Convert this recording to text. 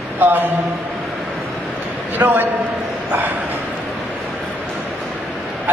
You know, I